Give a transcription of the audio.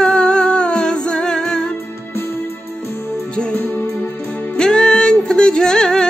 Razem. Dzień, piękny dzień.